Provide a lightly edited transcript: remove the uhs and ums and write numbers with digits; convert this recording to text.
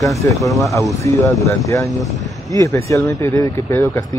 De forma abusiva durante años y especialmente desde que Pedro Castillo.